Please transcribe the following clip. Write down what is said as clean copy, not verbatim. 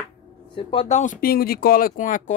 Você pode dar uns pingos de cola com a cola.